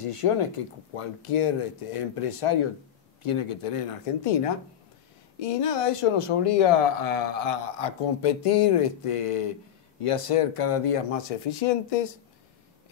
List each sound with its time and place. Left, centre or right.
0.0 s speech: left